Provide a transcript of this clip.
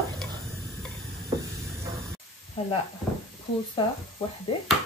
هلا كوسة وحدة.